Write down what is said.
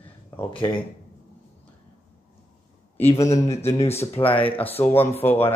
Okay. Even the new supply, I saw one photo and